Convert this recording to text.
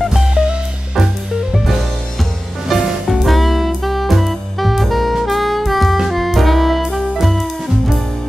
(no speech)